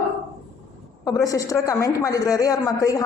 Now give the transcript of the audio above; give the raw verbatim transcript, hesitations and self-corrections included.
ಒಬ್ಬರು sister comment ಮಾಡಿದ್ರ ರೀ, ಅವ್ರ ಮಕ್ಳಿಗೆ.